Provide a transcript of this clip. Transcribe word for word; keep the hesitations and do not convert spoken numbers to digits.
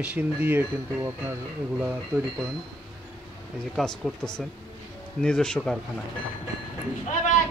Machine দিয়ে কিন্তু আপনার এগুলা তৈরি করেন। এই যে কাজ করতেছেন নিজস্ব কারখানায়।